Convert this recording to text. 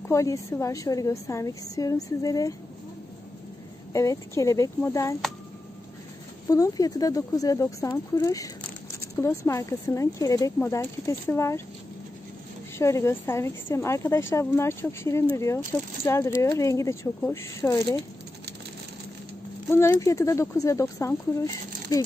Kolyesi var. Şöyle göstermek istiyorum sizlere. Evet, kelebek model. Bunun fiyatı da 9 lira 90 kuruş. Gloss markasının kelebek model küpesi var. Şöyle göstermek istiyorum. Arkadaşlar bunlar çok şirin duruyor. Çok güzel duruyor. Rengi de çok hoş. Şöyle. Bunların fiyatı da 9 lira 90 kuruş.